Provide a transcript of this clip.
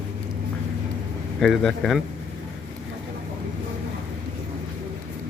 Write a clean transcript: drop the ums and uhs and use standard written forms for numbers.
এই যে দেখেন।